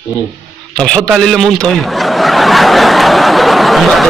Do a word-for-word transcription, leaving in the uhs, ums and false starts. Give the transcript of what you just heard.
طب حط عليه ليمون طيب.